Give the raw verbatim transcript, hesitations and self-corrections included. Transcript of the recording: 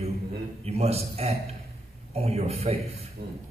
You must act on your faith.